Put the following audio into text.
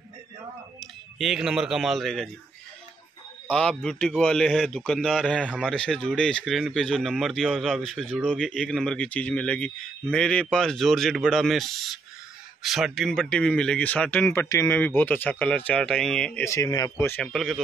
एक नंबर का माल रहेगा जी। आप ब्यूटिक वाले हैं, दुकानदार हैं, हमारे से जुड़े, स्क्रीन पे जो नंबर दिया होगा आप इस पर जुड़ोगे, एक नंबर की चीज़ मिलेगी। मेरे पास जॉर्जेट बड़ा में साटिन पट्टी भी मिलेगी। साटिन पट्टी में भी बहुत अच्छा कलर चार्ट आई है। ऐसे मैं आपको सैंपल के तौर।